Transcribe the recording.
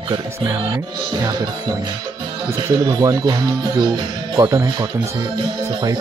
कर इसमें हमने यहाँ पे रखी हुई हैं। तो सबसे पहले भगवान को हम जो कॉटन है, कॉटन से सफाई।